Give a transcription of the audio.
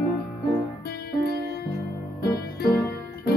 (no speech)